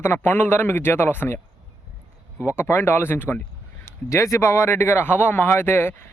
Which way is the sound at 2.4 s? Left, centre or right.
Left.